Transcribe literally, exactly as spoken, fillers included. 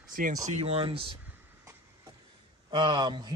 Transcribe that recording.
C N C ones. Um,